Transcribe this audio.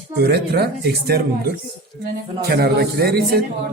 Uretra externum'dur. Kenardakiler ise